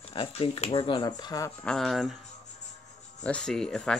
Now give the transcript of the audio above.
I think we're going to pop on, let's see if I